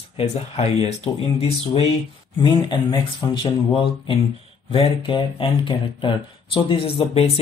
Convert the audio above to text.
has the highest. So in this way, min and max function work in varchar and character. So this is the basic.